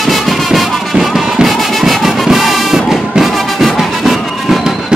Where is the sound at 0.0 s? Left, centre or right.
Centre.